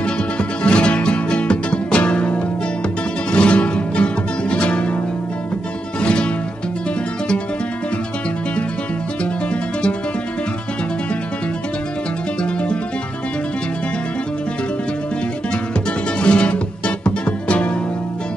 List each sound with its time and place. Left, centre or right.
0.0 s music: left
5.9 s music: left
16.2 s music: left